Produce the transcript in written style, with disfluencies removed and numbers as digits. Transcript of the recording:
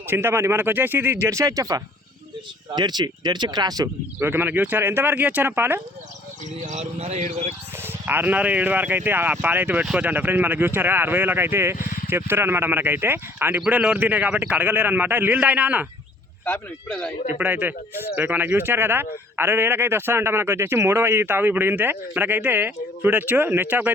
చింతమణి. మనకు వచ్చేసి ఇది Jersey HF? Jersey cross. Okay, మనకి చూస్తారు. ఎంతవరకు ఇచ్చారు పాలు? ఇది 6.5 7 వరకు. 6.5 7 వరకు అయితే ఆ పాలు అయితే పెట్టుకోవచ్చు అంట ఫ్రెండ్స్. మనకి చూసినారు కదా, 60,000కు అయితే చెప్తారు అనమాట మనకైతే. అండ్ ఇప్పుడే లోడ్ తినే కాబట్టి కడగలేరు అనమాట. నీళ్ళు తాగినా అన్న? తాపిన, ఇప్పుడే తాగిన. ఇప్పుడైతే. ఓకే, మనకి చూసినారు కదా, 60,000కి అయితే వస్తుందంట. మనకు వచ్చేసి మూడవ ఈ తావు ఇప్పుడు ఇంతే మనకైతే చూడొచ్చు. నెక్స్ట్.